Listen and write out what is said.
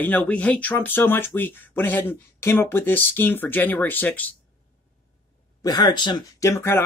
You know, we hate Trump so much, we went ahead and came up with this scheme for January 6th. We hired some Democrat